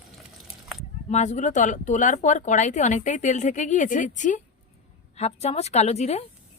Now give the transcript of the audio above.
মাছগুলো তোলার পর কড়াইতে অনেকটাই তেল থেকে গিয়েছে। দিচ্ছি হাফ চামচ কালো জিরে।